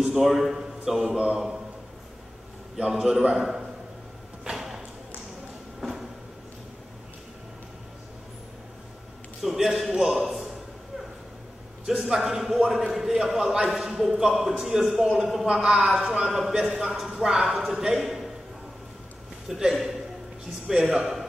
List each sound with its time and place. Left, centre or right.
0.1 s a man's voice: centre
1.0 s a man's voice: centre
2.9 s a man's voice: centre
4.5 s a sound: centre
9.4 s a man's voice: centre
11.8 s a man's voice: centre
19.4 s a man's voice: centre